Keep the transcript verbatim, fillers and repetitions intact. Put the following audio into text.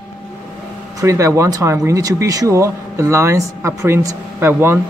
Print by one time. We need to be sure the lines are printed by one.